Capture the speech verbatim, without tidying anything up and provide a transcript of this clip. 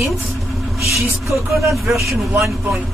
She's Coconut version one point.